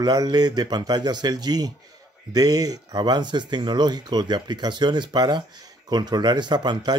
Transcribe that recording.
Hablarle de pantallas LG, de avances tecnológicos, de aplicaciones para controlar esta pantalla.